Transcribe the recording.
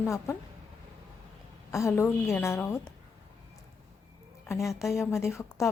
आपण हलवून घेणार आहोत. आणि आता यामध्ये फक्त.